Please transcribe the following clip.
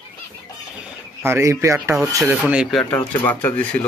আর এই পেয়ারটা হচ্ছে দেখুন, এই পেয়ারটা হচ্ছে বাচ্চা দিছিল।